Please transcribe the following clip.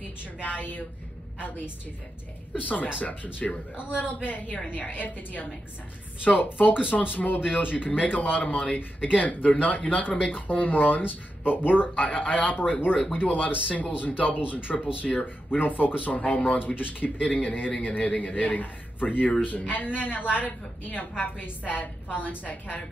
Future value, at least 250. There's some exceptions here and there. A little bit here and there, if the deal makes sense. So focus on small deals. You can make a lot of money. Again, you're not going to make home runs, but we do a lot of singles and doubles and triples here. We don't focus on home runs. We just keep hitting and hitting and hitting and hitting for years. And then a lot of properties that fall into that category.